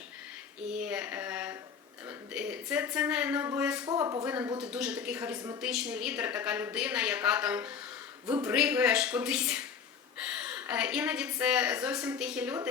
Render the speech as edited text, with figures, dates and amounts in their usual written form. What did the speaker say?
І це не обов'язково повинен бути дуже такий харизматичний лідер, така людина, яка там випригує кудись. Іноді це зовсім тихі люди.